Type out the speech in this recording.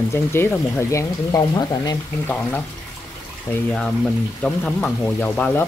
Mình trang trí thôi, một thời gian nó cũng bong hết rồi anh em, không còn đâu. Thì mình chống thấm bằng hồ dầu 3 lớp.